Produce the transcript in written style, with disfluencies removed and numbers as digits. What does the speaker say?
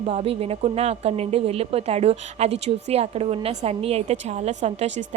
బాబీ వినకుండా అక్కడి నుండి వెళ్ళిపోతాడు. అది చూసి అక్కడ ఉన్న సన్నీ అయితే చాలా సంతోషిస్తాడు.